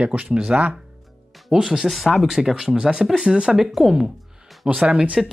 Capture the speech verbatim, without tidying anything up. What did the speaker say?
Quer customizar, ou se você sabe o que você quer customizar, você precisa saber como. Não necessariamente você